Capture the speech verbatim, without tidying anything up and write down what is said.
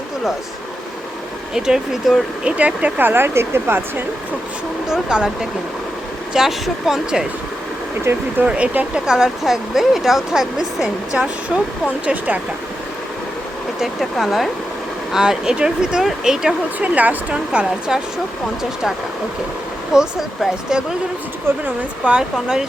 কিন্তু লস। এটার ভিতর এটা একটা কালার দেখতে পাচ্ছেন, খুব সুন্দর কালারটা কিন্তু চারশো পঞ্চাশ। এটার ভিতর এটা একটা কালার থাকবে, এটাও থাকবে সেম চারশো পঞ্চাশ টাকা। এটা একটা কালার, আর এটার ভিতর এইটা হচ্ছে last on colour, চারশো পঞ্চাশ টাকা। ওকে, হোলসেল প্রাইস। তো এগুলোর জন্য ভিজিট করবেন women's park online.